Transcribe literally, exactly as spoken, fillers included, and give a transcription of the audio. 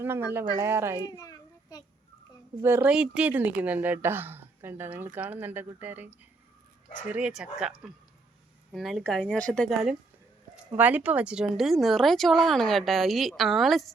നല്ല വിളയാറായി, വെറൈറ്റി ആയിട്ട് നിൽക്കുന്നുണ്ട് കേട്ടോ. കണ്ടോ, നിങ്ങൾ കാണുന്നുണ്ടോ കൂട്ടുകാരെ? ചെറിയ ചക്ക, എന്നാലും കഴിഞ്ഞ വർഷത്തെക്കാളും വലിപ്പം വച്ചിട്ടുണ്ട്. നിറയെ ചോളമാണ് കേട്ടോ. ഈ ആള്.